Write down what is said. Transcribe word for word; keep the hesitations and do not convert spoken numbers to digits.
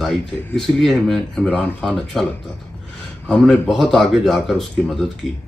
थे, इसलिए हमें इमरान खान अच्छा लगता था। हमने बहुत आगे जाकर उसकी मदद की।